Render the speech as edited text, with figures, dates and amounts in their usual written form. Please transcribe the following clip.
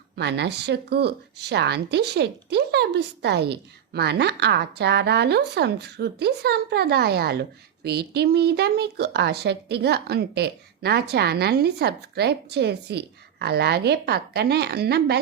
మనస్సుకు శాంతి, శక్తి లభిస్తాయి. మన ఆచారాలు, సంస్కృతి, సంప్రదాయాలు వీటి మీద మీకు ఆసక్తిగా ఉంటే నా ఛానల్ని సబ్స్క్రైబ్ చేసి అలాగే పక్కనే ఉన్న బెల్.